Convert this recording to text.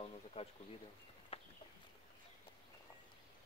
На закачку відео.